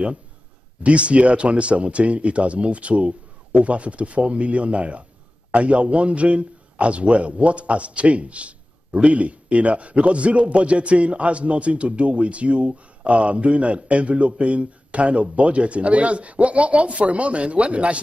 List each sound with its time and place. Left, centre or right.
0.8 s a man's voice: right